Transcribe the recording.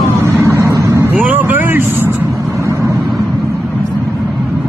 What a beast!